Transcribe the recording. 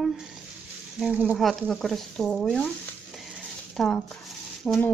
Я його багато використовую. Так, воно.